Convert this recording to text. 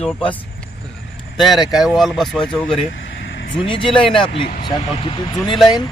जवळपास तयार आहे. काय वॉल बसवायचं वगैरे. जुनी जी लाईन आहे आपली शांतची, ती जुनी लाईन.